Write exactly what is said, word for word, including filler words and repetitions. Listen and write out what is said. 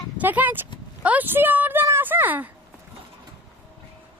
Çakan çık. O suyu oradan alsana.